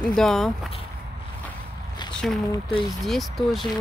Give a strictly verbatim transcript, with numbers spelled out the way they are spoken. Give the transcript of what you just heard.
Да. К чему-то. И здесь тоже.